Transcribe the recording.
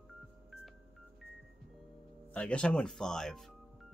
I guess I went 5.